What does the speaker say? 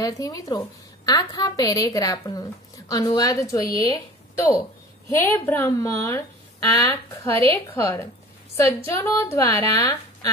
વિદ્યાર્થી મિત્રો, આખા પેરેગ્રાફનું અનુવાદ જોઈએ તો, હે બ્રાહ્મણ, આ ખરેખર સજ્જનો દ્વારા.